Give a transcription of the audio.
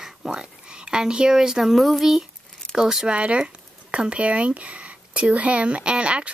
one. And here is the movie Ghost Rider comparing to him. And actually,